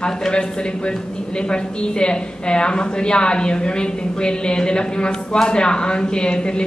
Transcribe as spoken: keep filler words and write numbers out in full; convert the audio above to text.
Attraverso le, le partite eh, amatoriali, ovviamente quelle della prima squadra, anche per le